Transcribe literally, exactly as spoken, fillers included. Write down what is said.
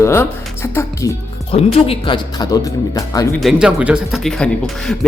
세탁기, 건조기까지 다 넣어드립니다. 아, 여기 냉장고죠. 세탁기가 아니고.